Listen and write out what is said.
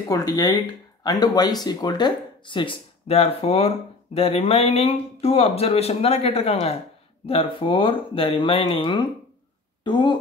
Equal to 8 and y is equal to 6. Therefore, the remaining two observation தானே கேட்டிருக்காங்க. Therefore, the remaining two